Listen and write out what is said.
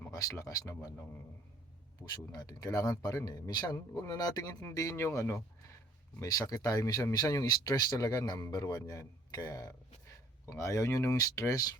Makas-lakas naman ng puso natin. Kailangan pa rin eh. Minsan, wag na nating intindihin yung ano, may sakit tayo minsan. Minsan yung stress talaga, number one yan. Kaya, kung ayaw nyo nung stress,